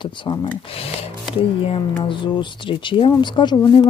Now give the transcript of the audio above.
Тут саме приємна зустріч. Я вам скажу, вони.